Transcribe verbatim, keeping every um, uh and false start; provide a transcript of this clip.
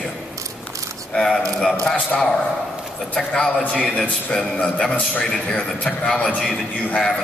And the past hour, the technology that's been uh, demonstrated here, the technology that you have.